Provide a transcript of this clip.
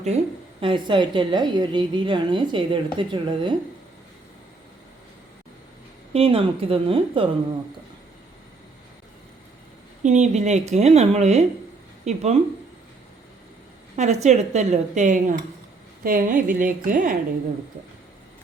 നൈസായിട്ടല്ല, ഈ ഒരു രീതിയിലാണ് ചെയ്തെടുത്തിട്ടുള്ളത്. ഇനി നമുക്കിതൊന്ന് തുറന്ന് നോക്കാം. ഇനി ഇതിലേക്ക് നമ്മൾ ഇപ്പം അരച്ചെടുത്തല്ലോ തേങ്ങ ഇതിലേക്ക് ആഡ് ചെയ്ത് കൊടുക്കുക.